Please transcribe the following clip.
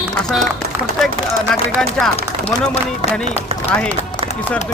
असं प्रत्येक नागरिकांच्या मनोमनी ध्यानी आहे की सर.